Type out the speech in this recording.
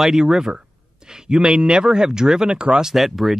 Mighty river. You may never have driven across that bridge.